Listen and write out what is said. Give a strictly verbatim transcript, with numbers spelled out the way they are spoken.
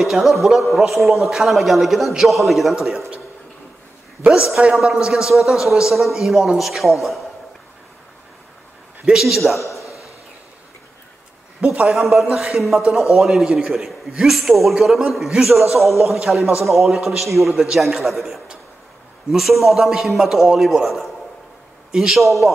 Qilayotganlar bular Rasulullohni tanimaganligidan, johilligidan qilyapti. Biz payg'ambarimizga nisbatan sollallohu alayhi vasallam iymonimiz komil. Beshinchidan, bu payg'ambarning himmatini oliyligini ko'ring. yuz ta o'g'il ko'raman, yuzalasi Allohning kalimasini oliy qilishning yo'lida jang qiladi deyapti. Musulmon odamning himmati oliy bo'ladi. Inshaalloh.